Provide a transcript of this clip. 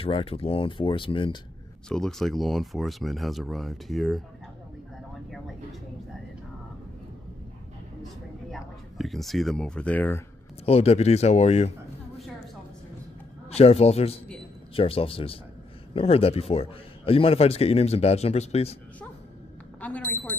Interact with law enforcement. So it looks like law enforcement has arrived here. Okay, I'm gonna leave that on here and let you change that in the spring. Yeah, I'll let you. You can see them over there. Hello, deputies. How are you? We're sheriff's officers. Sheriff's officers? Yeah. Sheriff's officers. Never heard that before. You mind if I just get your names and badge numbers, please? Sure. I'm going to record.